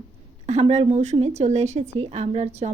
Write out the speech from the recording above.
আমড়ার মৌসুমে চলে এসেছি আমড়ার।